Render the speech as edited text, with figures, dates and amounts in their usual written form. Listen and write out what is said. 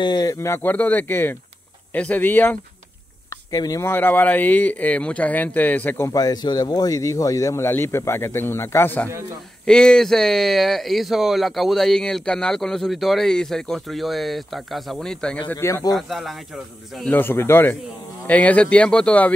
Me acuerdo de que ese día que vinimos a grabar ahí, mucha gente se compadeció de vos y dijo, ayudemos a la Lipe para que tenga una casa. Y se hizo la cabuda ahí en el canal con los suscriptores y se construyó esta casa bonita. En ese tiempo, casa la han hecho los suscriptores. Los suscriptores. En ese tiempo todavía.